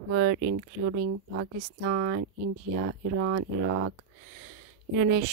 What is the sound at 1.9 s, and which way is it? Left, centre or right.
Speech, right.